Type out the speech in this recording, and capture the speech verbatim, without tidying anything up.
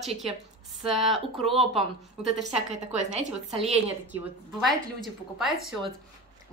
С укропом, вот это всякое такое, знаете, вот соленья такие вот. Бывает, люди покупают все вот.